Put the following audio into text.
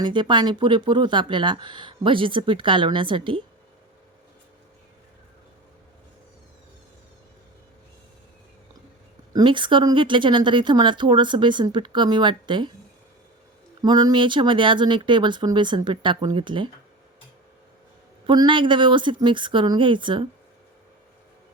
आणि ते पाणी पुरेपूर होतं आपल्याला भजीचं पीठ कालवण्यासाठी. मिक्स करून घेतल्याच्या नंतर इथं मला थोडंसं बेसन पीठ कमी वाटते, म्हणून मी याच्यामध्ये अजून 1 टेबलस्पून बेसन पीठ टाकून घेतले. पुन्हा एकदा व्यवस्थित मिक्स करून घ्यायचं.